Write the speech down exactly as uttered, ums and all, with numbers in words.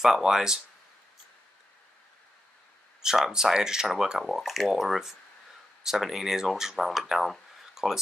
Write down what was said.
Fat wise, I'm sat here just trying to work out what a quarter of seventeen is. I'll just round it down, call it.